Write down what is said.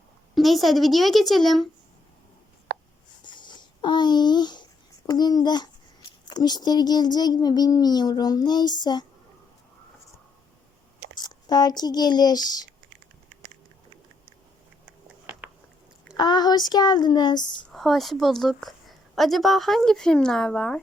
Neyse, hadi videoya geçelim. Ay, bugün de müşteri gelecek mi bilmiyorum. Neyse. Belki gelir. Aa, hoş geldiniz. Hoş bulduk. Acaba hangi filmler var?